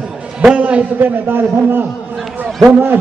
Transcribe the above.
Bora lá receber a medalha, vamos lá. Vamos lá.